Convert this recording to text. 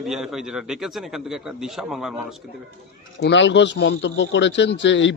DYFI যেটা ডেকেছেন, এখান থেকে একটা দিশা বাংলার মানুষকে দেবে। কুণাল ঘোষ মন্তব্য করেছেন যে এই